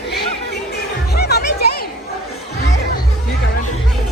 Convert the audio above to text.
Hey, Mummy Jane.